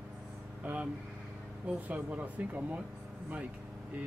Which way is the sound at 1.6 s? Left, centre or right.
Right.